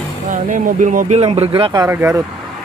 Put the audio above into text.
Nah, ini mobil-mobil yang bergerak ke arah Garut.